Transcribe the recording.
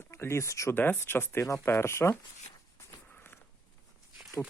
Ліс чудес, частина перша. Тут